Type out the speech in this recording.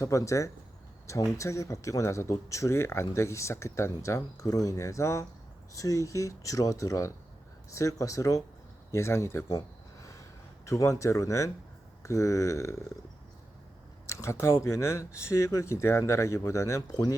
첫 번째, 정책이 바뀌고 나서 노출이 안 되기 시작했다는 점, 그로 인해서 수익이 줄어들었을 것으로 예상이 되고, 두 번째로는 그 카카오뷰는 수익을 기대한다라기보다는 본인